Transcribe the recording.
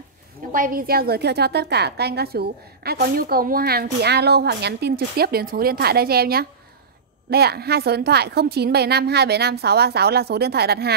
Em quay video giới thiệu cho tất cả các anh các chú. Ai có nhu cầu mua hàng thì alo hoặc nhắn tin trực tiếp đến số điện thoại đây cho em nhé. Đây ạ, hai số điện thoại 0975 275 636 là số điện thoại đặt hàng.